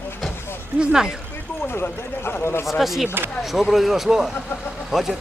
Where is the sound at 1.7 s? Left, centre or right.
Left.